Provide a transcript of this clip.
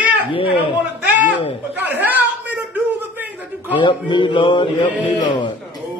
Here, and I want it there. But God, help me to do the things that you called me. Help me, Lord. Help me, Lord.